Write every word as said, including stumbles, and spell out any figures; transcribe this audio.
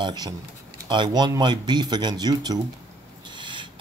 Action. I won my beef against YouTube.